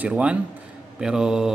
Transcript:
01. Pero